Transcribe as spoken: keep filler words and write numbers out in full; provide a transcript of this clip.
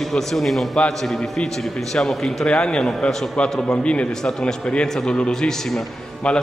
Situazioni non facili, difficili. Pensiamo che in tre anni hanno perso quattro bambini ed è stata un'esperienza dolorosissima, ma la